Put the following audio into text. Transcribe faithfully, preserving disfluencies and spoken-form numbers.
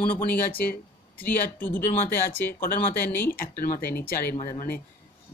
মৌনপণিকা আছে, থ্রি আর টু দুটোর মাথায় আছে, কটার মাথায় নেই? একটার মাথায় নেই, চারের মাথায়, মানে।